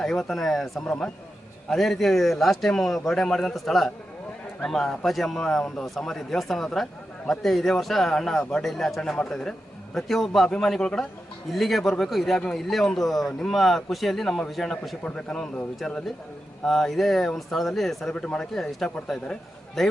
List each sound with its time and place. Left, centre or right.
0.0 s a man's voice: centre
15.0 s a man's voice: centre
18.1 s a man's voice: centre